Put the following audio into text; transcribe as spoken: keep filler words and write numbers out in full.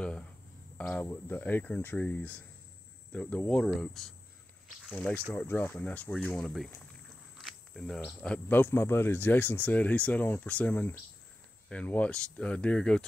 Uh, I, the acorn trees, the, the water oaks, when they start dropping, that's where you want to be. And uh, I, both my buddies, Jason said he sat on a persimmon and watched uh, deer go.